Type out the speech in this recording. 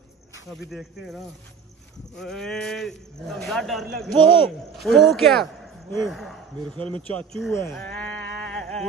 अभी देखते हैं ना। डर लग वो क्या? मेरे ख्याल में चाचू है।